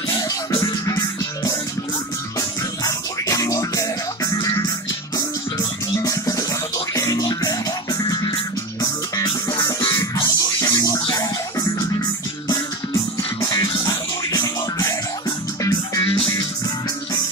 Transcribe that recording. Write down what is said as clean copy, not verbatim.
(no speech)